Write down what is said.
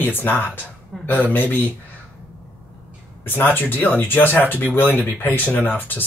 It's not. Maybe it's not your deal, and you just have to be willing to be patient enough to